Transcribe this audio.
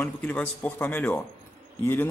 Porque ele vai suportar melhor. E ele não